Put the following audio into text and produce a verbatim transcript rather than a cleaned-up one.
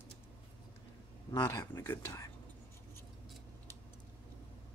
Not having a good time.